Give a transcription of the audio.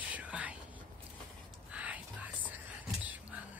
Ай, ай, басыган.